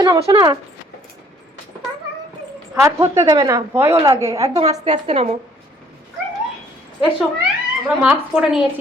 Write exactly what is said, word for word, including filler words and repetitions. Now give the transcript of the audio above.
নামো শোনা, হাত ধরতে দেবে না, ভয়ও লাগে। একদম আস্তে আস্তে নামো। এসো, আমরা মাস্ক পরে নিয়েছি।